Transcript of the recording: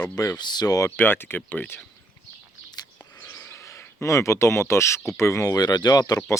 Робив, все, опять кипить. Ну і потім отож купив новий радіатор.